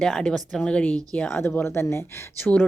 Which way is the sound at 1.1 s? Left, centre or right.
Left.